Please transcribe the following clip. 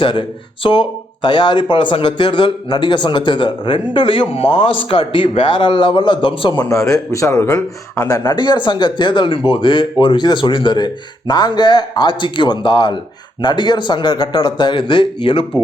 So தயாரிப்பாளர் சங்க தேர்தல், நடிகர் சங்க தேர்தல் ரெண்டுலையும் மாஸ் காட்டி வேற லெவலில் துவம்சம் பண்ணார் விஷால் அவர்கள். அந்த நடிகர் சங்க தேர்தலின் போது ஒரு விஷயத்தை சொல்லியிருந்தார், நாங்கள் ஆட்சிக்கு வந்தால் நடிகர் சங்க கட்டடத்தை வந்து எழுப்புவோம்.